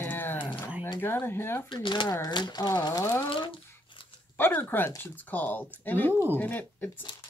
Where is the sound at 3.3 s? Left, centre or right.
Left.